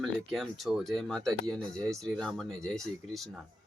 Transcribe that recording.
કેમ છો? જય માતાજી અને જય શ્રી રામ અને જય શ્રી કૃષ્ણ.